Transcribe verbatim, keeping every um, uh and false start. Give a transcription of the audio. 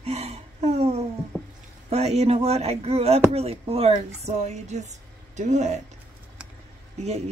Oh, but you know what? I grew up really poor, so you just do it. You get